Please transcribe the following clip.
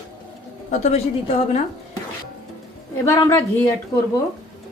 অত বেশি দিতে হবে না। এবার আমরা ঘি অ্যাড করব।